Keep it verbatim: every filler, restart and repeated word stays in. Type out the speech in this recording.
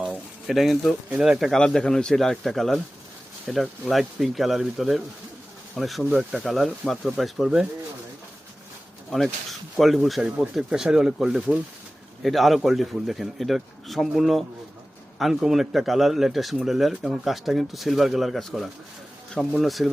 এটা কিন্তু এটার একটা কালার দেখানো হয়েছে, এটা আরেকটা কালার, এটা লাইট পিঙ্ক কালারের ভিতরে অনেক সুন্দর একটা কালার। মাত্র প্রাইস পড়বে, অনেক কোয়ালিটিফুল শাড়ি, প্রত্যেকটা শাড়ি অনেক কোয়ালিটিফুল। এটা আরও কোয়ালিটিফুল দেখেন, এটা সম্পূর্ণ আনকমন একটা কালার, লেটেস্ট মডেলের, এবং কাজটা কিন্তু সিলভার কালার কাজ করা, সম্পূর্ণ সিলভার।